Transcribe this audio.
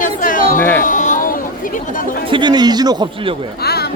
네. TV는 이진호 겁주려고 해요.